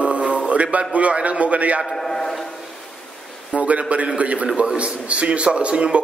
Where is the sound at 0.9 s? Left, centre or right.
Right.